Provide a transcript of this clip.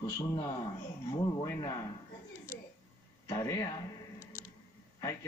Pues una muy buena tarea. Hay que